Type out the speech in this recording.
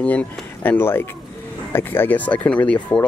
And like, I guess I couldn't really afford